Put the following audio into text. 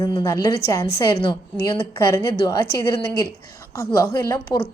നല്ലൊരു ചാൻസ് ആയിരുന്നു. നീ ഒന്ന് കരഞ്ഞ് ദുആ ചെയ്തിരുന്നെങ്കിൽ അള്ളാഹു എല്ലാം പുറത്തു.